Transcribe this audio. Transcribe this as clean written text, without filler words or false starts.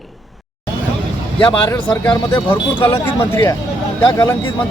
या महाराष्ट्र सरकारमध्ये भरपूर कलंकित मंत्री आहे. त्या कलंकित मंत्री.